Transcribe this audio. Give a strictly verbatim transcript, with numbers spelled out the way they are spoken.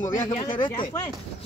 Viaje, mujer, este. Ya fue.